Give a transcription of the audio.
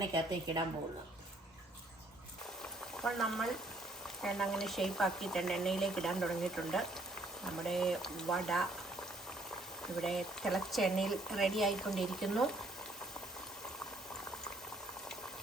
എണ്ണയ്ക്കകത്തേക്ക് ഇടാൻ പോകുന്നത്. അപ്പോൾ നമ്മൾ എണ്ണ അങ്ങനെ ഷേപ്പാക്കിയിട്ടുണ്ട്, എണ്ണയിലേക്ക് ഇടാൻ തുടങ്ങിയിട്ടുണ്ട്. നമ്മുടെ വട ഇവിടെ തിളച്ച എണ്ണയിൽ റെഡി ആയിക്കൊണ്ടിരിക്കുന്നു.